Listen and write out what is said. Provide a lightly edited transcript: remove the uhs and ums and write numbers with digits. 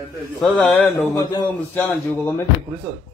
Sasa wewe ndio umetuma msichana ndio uko Kamiti Prison.